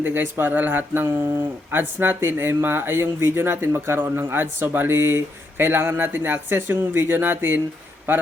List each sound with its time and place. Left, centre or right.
0.0 s speech: right